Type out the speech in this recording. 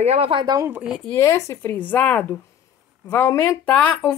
E ela vai dar um... E esse frisado vai aumentar o